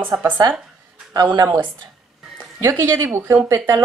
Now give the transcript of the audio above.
Vamos a pasar a una muestra. Yo aquí ya dibujé un pétalo.